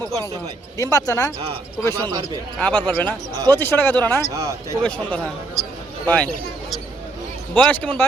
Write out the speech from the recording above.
ডিম বাচ্চা না? খুবই সুন্দর, আবার পারবে না। 2500 টাকা জোড়া না? খুবই সুন্দর। হ্যাঁ, ফাইন। বয়স কেমন ভাই?